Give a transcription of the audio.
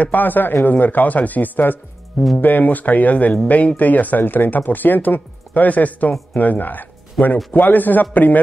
Pasa en los mercados alcistas vemos caídas del 20 y hasta el 30%. Entonces esto no es nada. Bueno, ¿cuál es esa primera